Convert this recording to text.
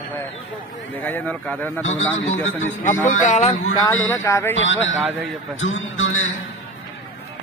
Légaiyé nolu kadéna dulang video sém skip mapé. Appíng kalang, kaluna kabegyépé. Kabegyépé. Jun Doley.